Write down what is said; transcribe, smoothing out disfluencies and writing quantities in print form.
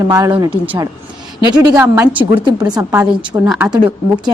సినిమాలలో నటించాడు. నటుడిగా మంచి గుర్తింపును సంపాదించుకున్న అతడు ముఖ్య